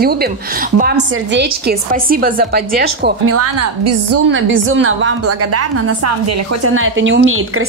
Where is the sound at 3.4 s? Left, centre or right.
Right.